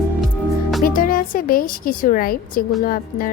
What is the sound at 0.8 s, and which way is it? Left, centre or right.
Speech, left.